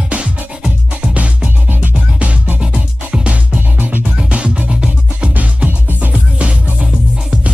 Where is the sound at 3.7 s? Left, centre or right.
Right.